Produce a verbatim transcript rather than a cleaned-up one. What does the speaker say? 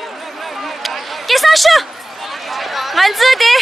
སྐལ བཟང ཤོ། ང ཚོ དེ།